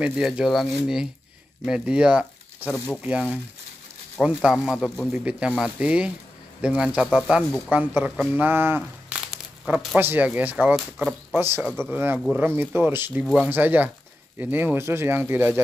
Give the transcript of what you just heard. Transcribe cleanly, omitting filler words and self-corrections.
Media jolang ini media serbuk yang kontam ataupun bibitnya mati, dengan catatan bukan terkena krepes ya guys. Kalau krepes atau terkena gurem itu harus dibuang saja. Ini khusus yang tidak.